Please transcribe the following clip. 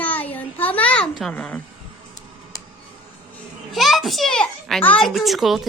Tamam. Tamam. Hepsi. Anneciğim, bu çikolata.